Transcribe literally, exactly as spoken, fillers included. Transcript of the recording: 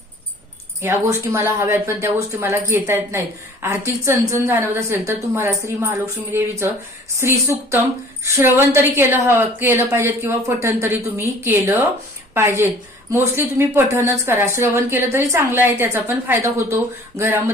या गोष्टी मला हव्यात पण त्या गोष्टी मला घेता येत नाहीत, आर्थिक चणचण जाणवत असेल तर तुम्हाला श्री महालक्ष्मी देवीचं श्री सुक्तम श्रवण तरी केलं हवं केलं पाहिजेत किंवा पठण तरी तुम्ही केलं पाहिजेत. मोस्टली तुम्ही पठणच करा, श्रवण केलं तरी चांगलं आहे, त्याचा पण फायदा होतो घरामध्ये.